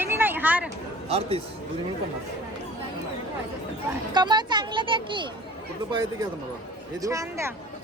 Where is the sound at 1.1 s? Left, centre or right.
Centre.